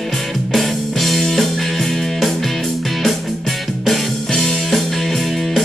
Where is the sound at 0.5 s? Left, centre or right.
Centre.